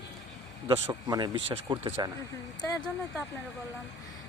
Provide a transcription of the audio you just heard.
দর্শক মানে বিশ্বাস করতে চায় না। তো এর জন্যই তো আপনারা বললাম।